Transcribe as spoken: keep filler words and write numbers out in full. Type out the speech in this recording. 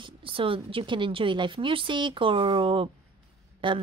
so you can enjoy live music or um,